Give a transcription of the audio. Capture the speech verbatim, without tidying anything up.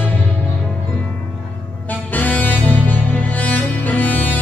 (no speech)